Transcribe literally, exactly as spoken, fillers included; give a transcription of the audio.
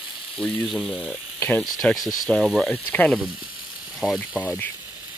We're using the Kent's Texas style, but it's kind of a hodgepodge.